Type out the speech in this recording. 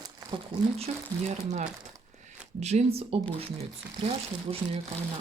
Пакуночок Yarnart Джинс. Обожнюю цю пряжу, обожнюю, яка вона.